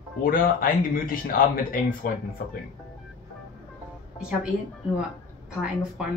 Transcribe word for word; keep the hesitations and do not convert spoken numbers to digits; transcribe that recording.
Oder einen gemütlichen Abend mit engen Freunden verbringen. Ich habe eh nur ein paar enge Freunde.